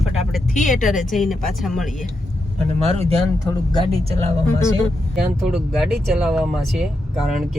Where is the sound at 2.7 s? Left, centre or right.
Centre.